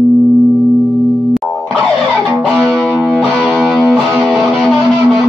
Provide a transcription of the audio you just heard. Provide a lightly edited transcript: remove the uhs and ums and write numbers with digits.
(no speech)